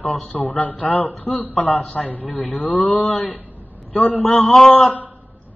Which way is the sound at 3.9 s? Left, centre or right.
Left.